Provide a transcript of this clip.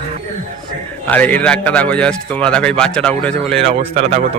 আর এর একটা দেখো জাস্ট তোমরা দেখো, এই বাচ্চাটা উঠেছে বলে এর অবস্থাটা দেখো।